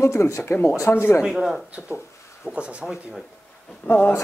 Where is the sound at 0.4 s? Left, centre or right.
Left.